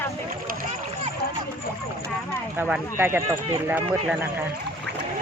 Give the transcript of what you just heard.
ตะวันใกล้จะตกดินแล้วมืดแล้วนะคะ